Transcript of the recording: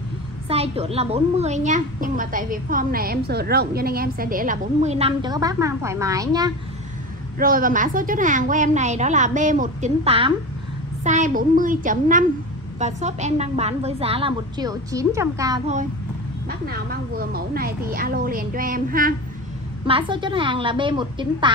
Size chuẩn là 40 nha. Nhưng mà tại vì form này em sợ rộng cho nên em sẽ để là 45 cho các bác mang thoải mái nha. Rồi và mã số chốt hàng của em này đó là B198, size 40.5. Và shop em đang bán với giá là 1.900.000 thôi. Bác nào mang vừa mẫu này thì alo liền cho em ha. Mã số chốt hàng là B198.